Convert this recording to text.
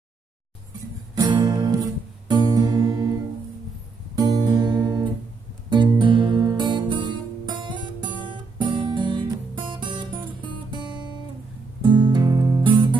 (no speech)